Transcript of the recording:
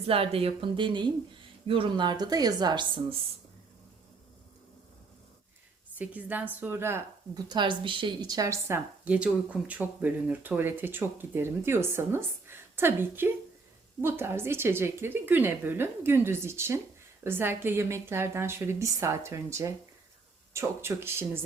Sizler de yapın, deneyin. Yorumlarda da yazarsınız. 8'den sonra bu tarz bir şey içersem gece uykum çok bölünür, tuvalete çok giderim diyorsanız tabii ki bu tarz içecekleri güne bölün, gündüz için. Özellikle yemeklerden şöyle bir saat önce çok çok işinize.